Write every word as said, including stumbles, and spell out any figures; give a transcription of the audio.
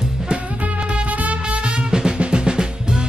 (no speech)